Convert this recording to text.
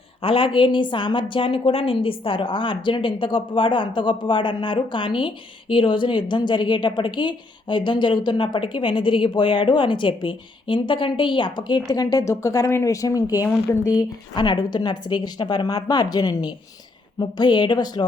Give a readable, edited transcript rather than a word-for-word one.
అలాగే నీ సామర్థ్యాన్ని కూడా నిందిస్తారు. ఆ అర్జునుడు ఇంత గొప్పవాడు అంత గొప్పవాడు అన్నారు, కానీ ఈ రోజున యుద్ధం జరిగేటప్పటికీ, యుద్ధం జరుగుతున్నప్పటికీ వెనుదిరిగిపోయాడు అని చెప్పి. ఇంతకంటే ఈ అపకీర్తి కంటే దుఃఖకరమైన విషయం ఇంకేముంటుంది అని అడుగుతున్నారు శ్రీకృష్ణ పరమాత్మ అర్జునుడిని. 37వ శ్లోకం.